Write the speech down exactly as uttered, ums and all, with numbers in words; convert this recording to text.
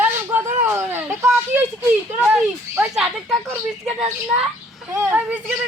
কথাটা বলো না। এ ক কি হইছে কি তোরা কি? ওই সাদেক কাকুর বিস্কিট আছে না, ওই বিস্কিটের।